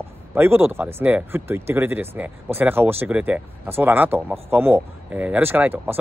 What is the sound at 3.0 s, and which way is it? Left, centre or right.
Speech, right.